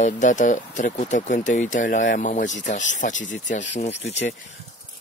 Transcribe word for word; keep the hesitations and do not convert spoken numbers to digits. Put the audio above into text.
Data trecută când te uitai la aia, mamă, ce ți-aș face, ce ți-aș nu știu ce.